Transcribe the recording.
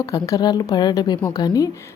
కంకర్రాళ్ళు పడడమేమో కానీ.